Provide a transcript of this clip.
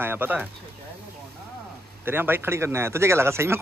आया, पता है? तेरे यहाँ बाइक खड़ी करने आया। तुझे क्या लगा सही में?